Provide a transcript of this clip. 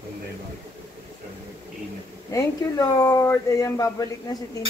Thank you, Lord. Ayan, babalik na si Tina.